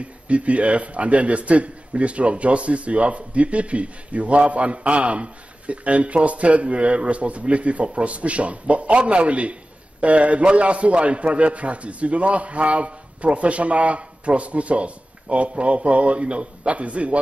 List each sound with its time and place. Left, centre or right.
0.0 s a man's voice: right